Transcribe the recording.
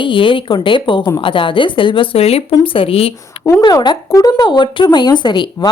ஏறிக்கொண்டே போகும். அதாவது செல்வ செழிப்பும் சரி, உங்களோட குடும்ப ஒற்றுமையும் சரி.